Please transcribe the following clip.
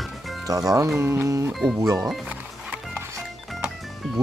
짜잔. 오, 뭐야?